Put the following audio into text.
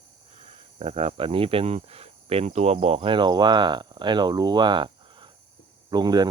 นะครับ อันนี้เป็นตัวบอกให้เรารู้ว่า โรงเรือน